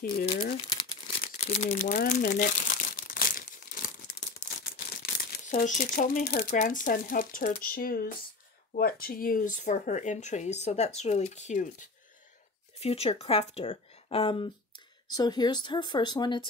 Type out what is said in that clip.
Here. Just give me 1 minute. So she told me her grandson helped her choose what to use for her entries. So that's really cute. Futurecrafter. So here's her first one. It's